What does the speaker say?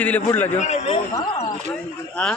दिले पुढला तो?